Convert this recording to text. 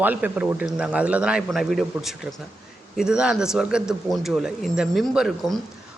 Wallpaper ஓட்டியிருந்தாங்க. அதில் தான் இப்போ நான் வீடியோ பிடிச்சிட்ருக்கேன். இதுதான் அந்த சொர்க்கத்து பூஞ்சோலை. இந்த மிம்பருக்கும்.